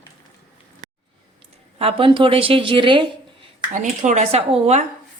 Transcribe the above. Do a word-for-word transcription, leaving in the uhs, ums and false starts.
आपण थोडेसे जिरे आणि थोडासा ओवा.